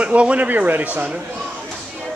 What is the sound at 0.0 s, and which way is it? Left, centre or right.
Speech, right.